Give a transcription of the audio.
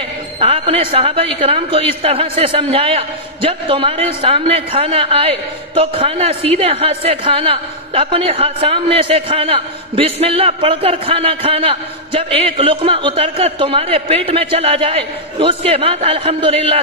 आपने सहाबा इकराम को इस तरह से समझाया, जब तुम्हारे सामने खाना आए तो खाना सीधे हाथ से खाना, अपने सामने से खाना, बिस्मिल्लाह पढ़कर खाना खाना। जब एक लुकमा उतरकर तुम्हारे पेट में चला जाए उसके बाद अल्हम्दुलिल्लाह।